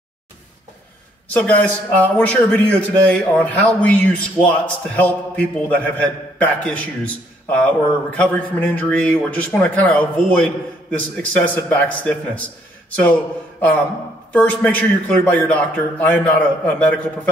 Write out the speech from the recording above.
What's up, guys? I want to share a video today on how we use squats to help people that have had back issues or recovering from an injury or just want to kind of avoid this excessive back stiffness. So first, make sure you're cleared by your doctor. I am not a medical professional.